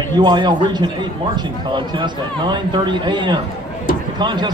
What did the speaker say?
UIL Region 8 Marching Contest at 9:30 a.m. The contest